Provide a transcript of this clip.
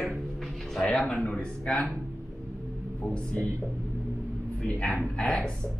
Saya menuliskan fungsi Vnx.